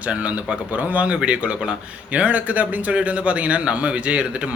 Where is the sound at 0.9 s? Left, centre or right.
Right.